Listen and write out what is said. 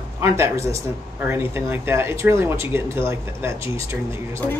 Aren't that resistant or anything like that. It's really once you get into like that G string that you're just like,